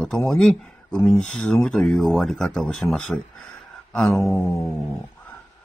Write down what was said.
とともに海に沈むという終わり方をします。